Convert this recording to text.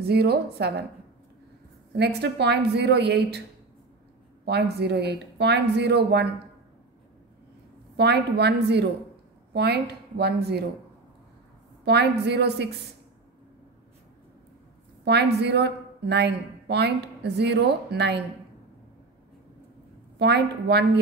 07. Next 0.08, 0.08, 0.01, 0.10, 0.10, 0.06, 0.09, 0.09, 0.18.